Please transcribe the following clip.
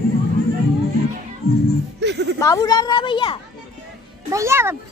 बाबू डर रहा है भैया। भैया।